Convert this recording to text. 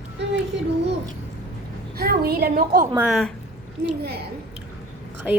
ไม่ช่วยดู 5 วิแล้วนกออกมา 100,000 ใคร